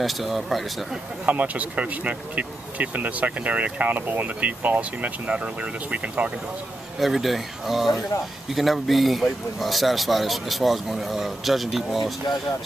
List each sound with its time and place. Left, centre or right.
0.0 s speech: centre
1.2 s speech: right
7.0 s speech: centre